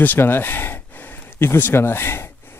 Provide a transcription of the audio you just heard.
くしかない。行くしかない。